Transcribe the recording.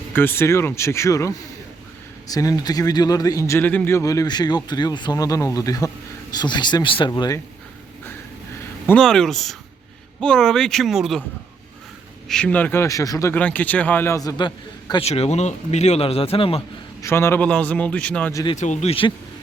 Gösteriyorum, çekiyorum. Senin öteki videoları da inceledim diyor. Böyle bir şey yoktu diyor. Bu sonradan oldu diyor. Suffixlemişler burayı. Bunu arıyoruz. Bu arabayı kim vurdu? Şimdi arkadaşlar, şurada Grand Keçe hala hazırda kaçırıyor. Bunu biliyorlar zaten ama şu an araba lazım olduğu için, aciliyeti olduğu için.